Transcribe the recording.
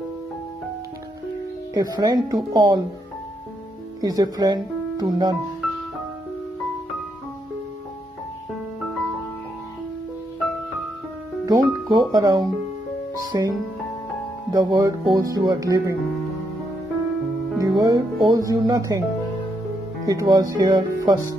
A friend to all is a friend to none. Don't go around saying the world owes you a living. The world owes you nothing. It was here first.